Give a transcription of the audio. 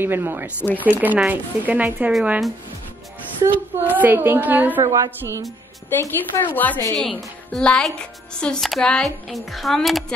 Even more. We say goodnight. Say goodnight to everyone. Super. Say thank you for watching. Thank you for watching. Like, subscribe, and comment.